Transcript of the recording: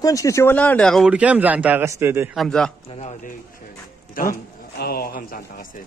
کونج کې چې ولاړ دی هغه وړوکی هم ځان ته اخیستی دی حمزه. نه نه، دی دا او هغه هم ځان ته اخیستی.